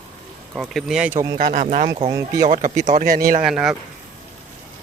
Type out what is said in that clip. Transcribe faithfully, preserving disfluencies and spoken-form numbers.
ก็คลิปนี้ให้ชมการอาบน้ำของพี่ออสกับพี่ต๊อดแค่นี้แล้วกันนะครับ